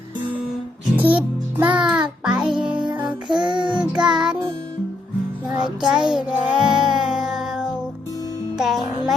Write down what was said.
คิดมากไปก็คือกัน น้อยใจแล้ว แต่ไม่